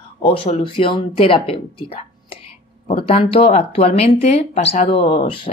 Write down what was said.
o solución terapéutica. Por tanto, actualmente, pasados